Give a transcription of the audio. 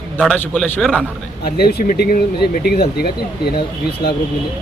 धडा शिकवल्याशिवाय राहणार नाही. आदल्या दिवशी मिटिंग, म्हणजे मिटिंग झाली का ती 20 लाख रुपये दिले?